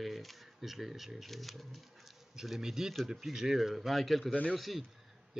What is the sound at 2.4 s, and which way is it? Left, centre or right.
A man's voice, centre.